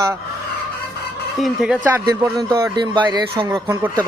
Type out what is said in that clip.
3 থেকে 4 দিন পর্যন্ত ডিম বাইরে সংরক্ষণ করতে।